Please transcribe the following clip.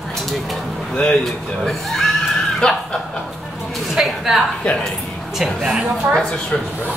There you go. Take that. Yeah, take that. That's a shrimp, right?